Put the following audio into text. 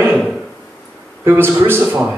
Who was crucified.